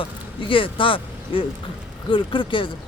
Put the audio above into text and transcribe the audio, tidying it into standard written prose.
이게 다 그렇게.